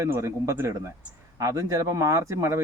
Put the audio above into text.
എന്ന് പറയും കുമ്പത്തിലിടുന്നത്. അതും ചിലപ്പോൾ മാർച്ച് മഴ.